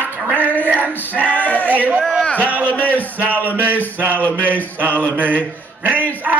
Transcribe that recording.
Ready and say, Salome, Salome, Salome, Salome. Rains.